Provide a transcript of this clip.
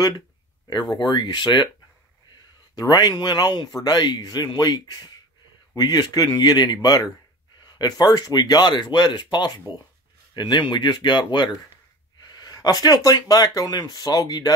Everywhere you sit. The rain went on for days, then weeks. We just couldn't get any better. At first we got as wet as possible, and then we just got wetter. I still think back on them soggy days.